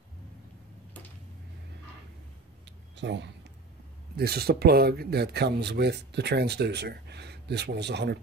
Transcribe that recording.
So this is the plug that comes with the transducer. This one is 100.